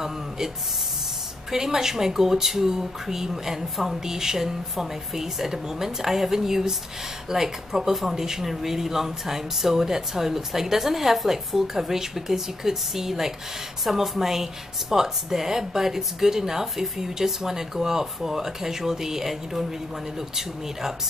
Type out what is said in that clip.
It's pretty much my go-to cream and foundation for my face at the moment. I haven't used like proper foundation in a really long time, so that's how it looks like. It doesn't have like full coverage because you could see like some of my spots there, but it's good enough if you just want to go out for a casual day and you don't really want to look too made up.